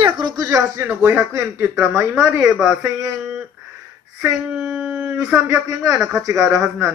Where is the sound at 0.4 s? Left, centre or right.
Right.